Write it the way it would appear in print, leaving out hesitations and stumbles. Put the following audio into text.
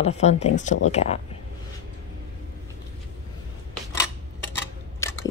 Of fun things to look at.